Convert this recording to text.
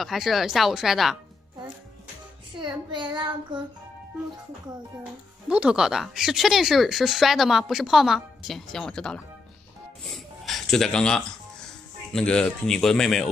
还是下午摔的？是被那个木头搞的。木头搞的，是确定是摔的吗？不是泡吗？行行，我知道了。就在刚刚，那个平底锅的妹妹。